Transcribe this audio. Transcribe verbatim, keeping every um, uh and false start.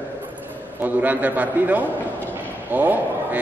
O durante el partido o.